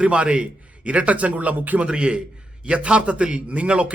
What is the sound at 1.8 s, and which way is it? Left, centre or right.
A man's voice, centre.